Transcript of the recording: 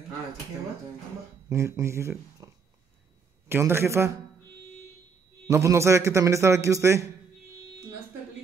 Mi jefe. ¿Qué onda, jefa? No, pues no sabía que también estaba aquí usted. Unas perlitas.